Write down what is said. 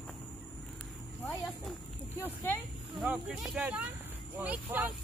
Why, Justin? You feel scared? No, Chris said. Make Sean.